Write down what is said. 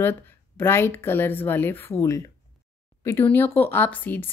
Bright colours वाले फूल। Petunia को आप सीड से